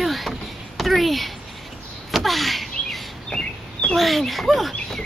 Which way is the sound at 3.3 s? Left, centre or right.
Left.